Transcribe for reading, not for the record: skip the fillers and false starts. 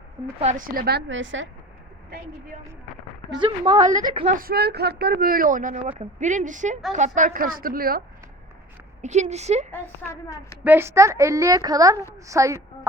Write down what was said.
Fındık faresiyle ben vs. Ben gidiyorum. Bizim mahallede Clash Royale kartları böyle oynanıyor bakın. Birincisi kartlar karıştırılıyor. İkincisi Ben sarı market. 5'ten 50'ye kadar sayı.